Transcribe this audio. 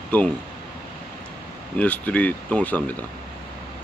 똥. 이 녀석들이 똥을 쌉니다.